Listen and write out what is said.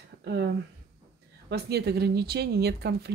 У вас нет ограничений, нет конфликтов.